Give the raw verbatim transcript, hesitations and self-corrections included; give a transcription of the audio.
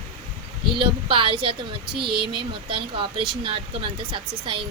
ఈలోపు పారిజాతం వచ్చి ఏమే మొత్తానికి ఆపరేషన్ నాటకం అంతా సక్సెస్ అయింది.